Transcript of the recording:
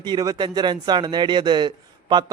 25 റൺസാണ് നേടിയത്.